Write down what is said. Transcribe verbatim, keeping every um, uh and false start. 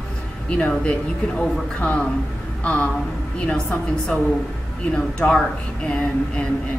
You know, that you can overcome, um, you know, something so, you know, dark and, and, and.